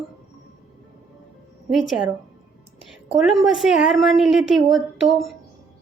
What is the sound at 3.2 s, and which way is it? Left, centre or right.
A woman's voice, centre.